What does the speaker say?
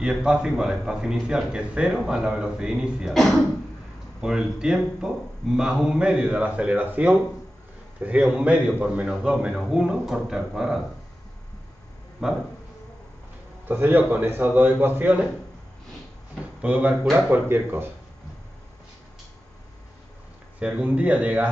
Y espacio igual a espacio inicial, que es 0, más la velocidad inicial por el tiempo, más un medio de la aceleración, que sería un medio por menos 2 menos 1 por t al cuadrado. ¿Vale? Entonces yo con esas dos ecuaciones puedo calcular cualquier cosa. Si algún día llegas